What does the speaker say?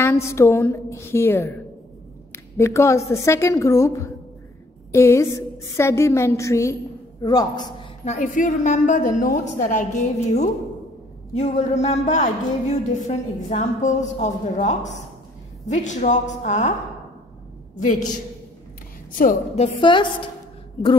Sandstone here, because the second group is sedimentary rocks. Now, if you remember the notes that I gave you, you will remember I gave you different examples of the rocks, which rocks are which. So, the first group.